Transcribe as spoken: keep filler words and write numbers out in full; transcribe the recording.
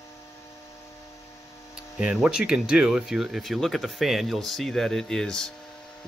And what you can do, if you if you look at the fan, you'll see that it is